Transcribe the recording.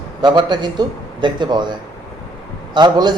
ব্যাপারটা কিন্তু দেখতে পাওয়া যায়। আর বলে।